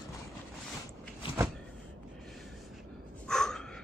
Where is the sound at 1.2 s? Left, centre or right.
Left.